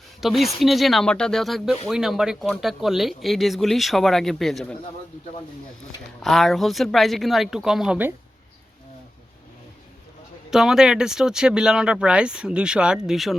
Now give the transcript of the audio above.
তবে স্ক্রিনে যে নাম্বারটা দেওয়া থাকবে ওই নাম্বারে কন্ট্যাক্ট করলে এই ড্রেসগুলি সবার আগে পেয়ে যাবেন। আর হোলসেল প্রাইসে কিন্তু আরেকটু কম হবে। তো আমাদের অ্যাড্রেসটা হচ্ছে বিলাল এন্টারপ্রাইজ, 208, 209।